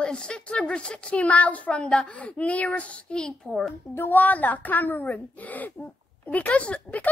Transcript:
It's 660 miles from the nearest seaport, Douala, Cameroon. Because